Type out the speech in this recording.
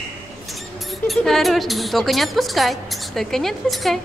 Хороший. Только не отпускай. Только не отпускай.